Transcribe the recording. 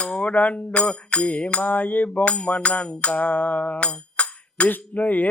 చూడండు ఈ మాయి బొమ్మనంట. విష్ణు.